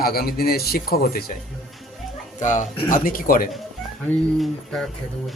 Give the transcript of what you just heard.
আগামী দিনে শিক্ষক হতে চাই, তা আপনি কি করেন? আমি একটা খেতে।